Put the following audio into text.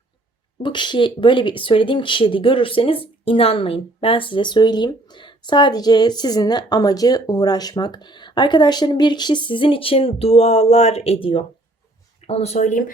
Bu kişi böyle bir söylediğim kişiyi de görürseniz inanmayın. Ben size söyleyeyim. Sadece sizinle amacı uğraşmak. Arkadaşlarım, bir kişi sizin için dualar ediyor. Onu söyleyeyim.